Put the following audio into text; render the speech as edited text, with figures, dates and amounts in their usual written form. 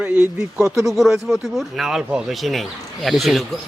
এই দিক কতটুকু রয়েছে মতিপুর? না, অল্প, বেশি নেই, 1 কিলো।